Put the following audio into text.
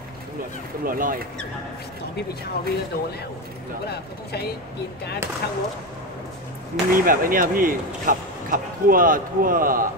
ตำรวจลอย ตอนพี่ไปเช่าพี่ก็โดนแล้วถูกปะล่ะเขาต้องใช้ green card เช่ารถ มีแบบไอเนี้ยพี่ขับทั่วทั่ว